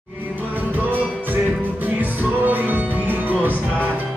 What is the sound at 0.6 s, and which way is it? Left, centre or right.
Music, right.